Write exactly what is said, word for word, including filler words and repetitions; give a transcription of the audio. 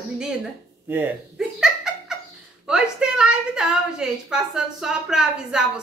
Menina? É. Hoje tem live não, gente. Passando só pra avisar vocês.